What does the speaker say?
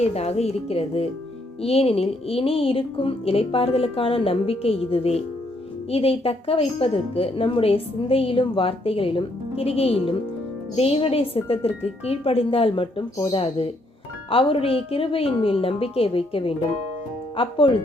இருக்கிறது. ஏனெனில் இனி இருக்கும் இளைப்பாறுதலுக்கான நம்பிக்கை இதுவே. இதை தக்க வைப்பதற்கு நம்முடைய சிந்தையிலும் வார்த்தைகளிலும் கிரிகையிலும் தேவனுடைய சித்தத்திற்கு கீழ்ப்படிந்தால் மட்டும் போதாது. அவருடைய கிருபையின் மேல் நம்பிக்கை வைக்க வேண்டும். அப்பொழுது.